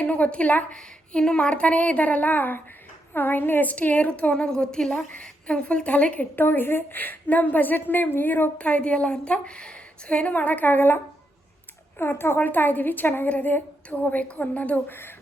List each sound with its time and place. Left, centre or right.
0.0 s a woman's voice: left
0.8 s a woman's voice: centre
6.4 s a woman's voice: left